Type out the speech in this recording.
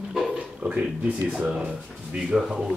Okay, this is a bigger. How old?